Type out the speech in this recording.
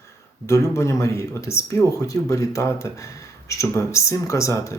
До Люблення Марії. Отець Піо хотів би літати, щоб всім казати.